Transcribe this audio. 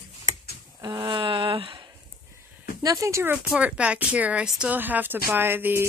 Nothing to report back here. I still have to buy the